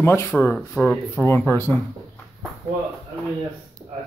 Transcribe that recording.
Much for one person. Well, I mean, if I